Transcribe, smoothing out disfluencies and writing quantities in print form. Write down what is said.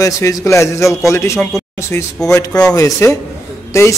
সুইচগুলো as usual quality সম্পন্ন switch provide করা হয়েছে। তো এই